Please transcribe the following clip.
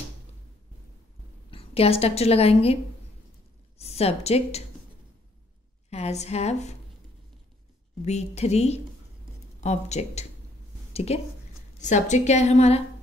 क्या स्ट्रक्चर लगाएंगे? Subject, has, have, V3, object. ठीक है, सब्जेक्ट क्या है हमारा?